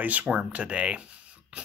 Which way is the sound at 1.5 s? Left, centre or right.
Centre.